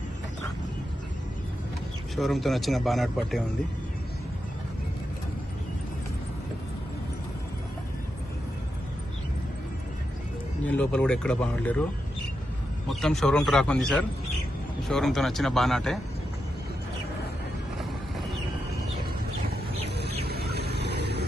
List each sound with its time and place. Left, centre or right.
2.1 s a man's voice: centre
10.7 s a man's voice: centre
12.9 s a man's voice: centre
20.2 s a sound: right